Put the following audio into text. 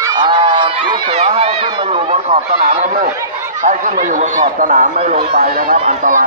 ลูกเสือให้ขึ้นมาอยู่บนขอบสนามครับลูกให้ขึ้นมาอยู่บนขอบสนามไม่ลงไปนะครับอันตราย